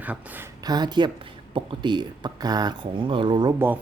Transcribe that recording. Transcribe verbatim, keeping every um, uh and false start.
ครับ ถ้าเทียบปกติปากกาของ Rollerball.